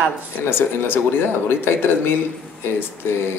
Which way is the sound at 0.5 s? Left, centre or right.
Left.